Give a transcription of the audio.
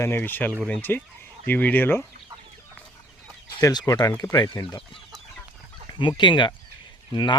అనే విషయాల గురించి ఈ వీడియోలో తెలుసుకోవటానికి ప్రయత్నిద్దాం. ముఖ్యంగా నా